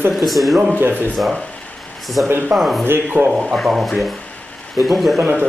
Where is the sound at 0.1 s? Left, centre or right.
Centre.